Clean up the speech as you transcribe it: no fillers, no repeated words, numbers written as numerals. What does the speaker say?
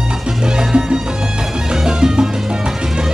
(no speech)